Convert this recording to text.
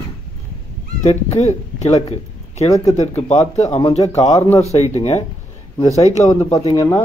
தெற்கு கிழக்கு, கிழக்கு தெற்கு பார்த்து அமைஞ்ச கார்னர் சைட்டுங்க. இந்த சைட்டில் வந்து பார்த்தீங்கன்னா